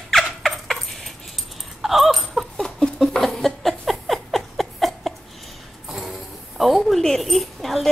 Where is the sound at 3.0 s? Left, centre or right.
Centre.